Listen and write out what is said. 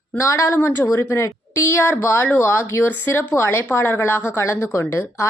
நாடாளுமன்ற உறுப்பினர் TR Balu ஆகியோர் சிறப்பு அழைப்பாளர்களாக கலந்து கொண்டு.